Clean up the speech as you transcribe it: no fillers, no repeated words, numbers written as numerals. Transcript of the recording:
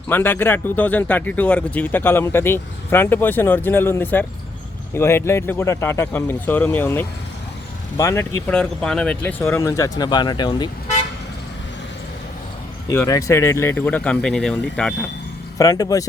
మన దగ్గర 2032 వరకు జీవితకాలం ఉంటుంది. Front position original ఉంది సార్. ఇగో హెడ్ లైట్లు కూడా టాటా కంపెనీ షోరూమే ఉన్నాయి. బానట్కి ఇప్పటివరకు పాన పెట్టలే, షోరూమ్ నుంచి వచ్చిన బానటే ఉంది. ఇగో right side head light కూడా కంపెనీదే ఉంది, టాటా. Front position.